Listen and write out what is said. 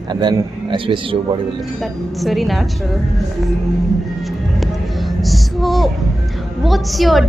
And then I switched to bodybuilding. That's very natural. So, what's your